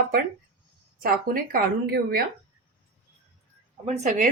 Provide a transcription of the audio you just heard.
आपण चाकूने काढून घेऊया. आपण सगळे.